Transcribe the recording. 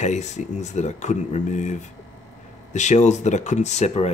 Casings that I couldn't remove, the shells that I couldn't separate.